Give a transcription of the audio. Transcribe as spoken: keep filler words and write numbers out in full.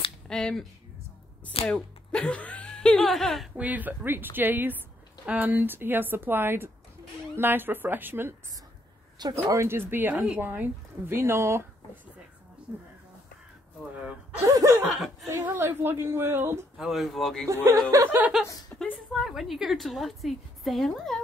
Um, so we've reached Jay's and he has supplied nice refreshments. Chocolate oranges, beer and wine. Vino. This is exciting as well. Hello. Say hello, vlogging world. Hello, vlogging world. This is like when you go to Lottie, say hello.